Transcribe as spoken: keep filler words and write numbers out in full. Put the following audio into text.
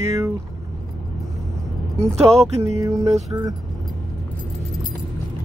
You. I'm talking to you, mister.